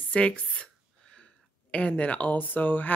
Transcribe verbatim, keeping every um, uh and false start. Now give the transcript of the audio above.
Six. And then also